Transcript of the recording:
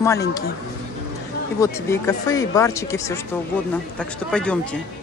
Маленький. И вот тебе и кафе, и барчики, все что угодно. Так что пойдемте.